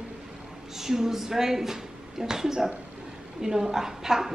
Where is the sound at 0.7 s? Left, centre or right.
Centre.